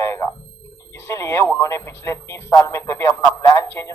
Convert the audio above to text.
जाएगा। इसीलिए उन्होंने पिछले 30 साल में कभी अपना प्लान चेंज।